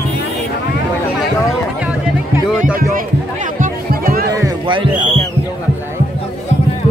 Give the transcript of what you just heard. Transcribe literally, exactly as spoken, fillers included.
Chưa cho vô. Vô đi, quay đi.